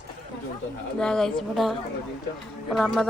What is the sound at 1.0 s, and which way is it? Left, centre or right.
A woman's voice, centre.